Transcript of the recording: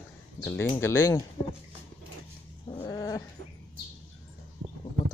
Galing, galing.